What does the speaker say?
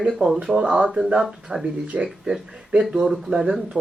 Kontrol altında tutabilecektir ve dorukların.